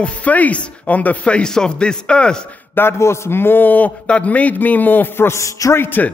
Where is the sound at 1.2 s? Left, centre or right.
Left.